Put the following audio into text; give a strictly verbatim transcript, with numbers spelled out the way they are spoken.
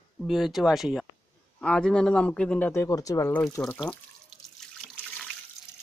ഉപയോഗിച്ച് വാഷ് ചെയ്യാം. ആദ്യം തന്നെ നമുക്ക് ഇതിന്റെ അകത്തേക്ക് കുറച്ച് വെള്ളം ഒഴിച്ച് കൊടുക്കാം.